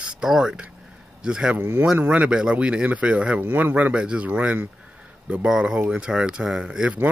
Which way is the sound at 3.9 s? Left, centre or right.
Centre.